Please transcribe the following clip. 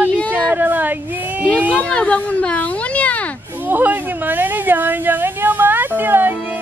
Bicara lagi. Dia kok nggak bangun-bangun ya? Oh, gimana nih? Jangan-jangan dia mati lagi.